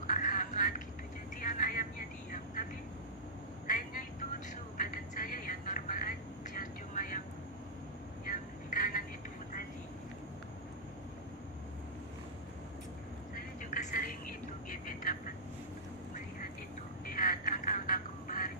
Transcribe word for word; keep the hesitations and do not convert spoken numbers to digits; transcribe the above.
Hangat gitu, jadi anak ayamnya diam. Tapi lainnya itu suhu badan saya ya normal aja, cuma yang yang di kanan itu tadi. Saya juga sering itu G B dapat melihat itu, lihat angka-angka kembar.